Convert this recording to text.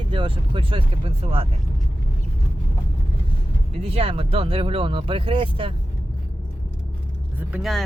Відео, щоб хоч щось компенсувати. Під'їжджаємо до нерегульованого перехрестя. Зупиняємо.